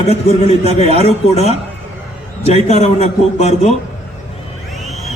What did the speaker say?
ಜಗದ್ಗುರುಗಳಿದ್ದಾಗ ಯಾರೂ ಕೂಡ ಜೈಕಾರವನ್ನ ಕೂಗಬಾರ್ದು.